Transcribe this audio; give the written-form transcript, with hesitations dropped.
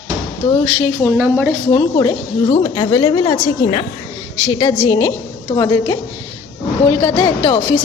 তো সেই ফোন নাম্বারে ফোন করে রুম অ্যাভেলেবেল আছে কি না সেটা জেনে তোমাদেরকে কলকাতায় একটা অফিস।